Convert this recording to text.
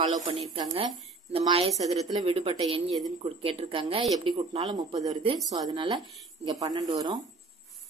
Follow பண்ணியிருக்காங்க. இந்த மாய சதுரத்தில் விடுபட்ட எண் எதுன்னு கேட்டிருக்காங்க. எப்படி கூட்டினாலும் 30 வருது. ஸோ அதனால இங்கே 12 வரும்.